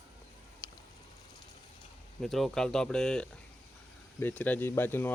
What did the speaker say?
મિત્રો, કાલ તો આપણે બેચરાજી બાજુનો.